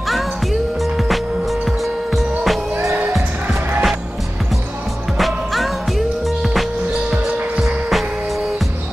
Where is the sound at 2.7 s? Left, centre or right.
Right.